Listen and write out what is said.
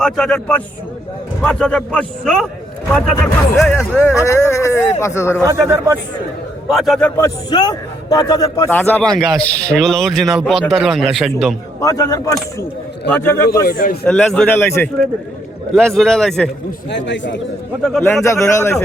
5500, 5500, 5500, 5500, 5500, 5500, 5500। তাজা পাঙ্গাস, এগুলো অরিজিনাল পদ্মার পাঙ্গাস একদম। 5500, 5500। লেজ ধরে লাইছে, লেজ ধরে লাইছে, লেঞ্জা ধরে লাইছে।